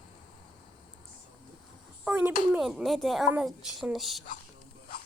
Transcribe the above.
Oyunu bilmeyen ne de anlatışını.